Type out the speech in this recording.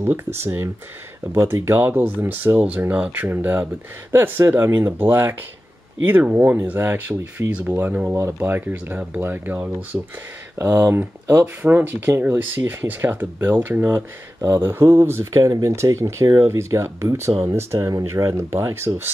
Look the same, but the goggles themselves are not trimmed out. But that said, I mean, the black, either one is actually feasible. I know a lot of bikers that have black goggles. So up front, you can't really see if he's got the belt or not. The hooves have kind of been taken care of. He's got boots on this time when he's riding the bike, so